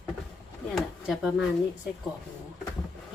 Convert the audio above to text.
เนี่ยแหละจะประมาณนี้ไส้กรอกหมู